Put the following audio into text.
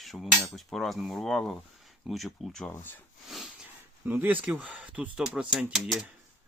Щоб воно якось по-разному рвало, лучше получалося. Ну, дисків тут 100% є.